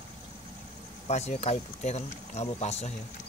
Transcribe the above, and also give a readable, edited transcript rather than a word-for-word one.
Pas ya kayu putih kan ngaba paseh ya.